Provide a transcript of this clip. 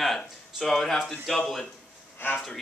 Had. So I would have to double it after.